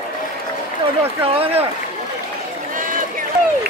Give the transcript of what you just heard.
Go North Carolina!